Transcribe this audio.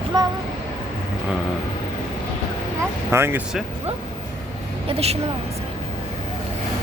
Bunu alalım. Ha. Hangisi? Bu. Ya da şunu mu alsak?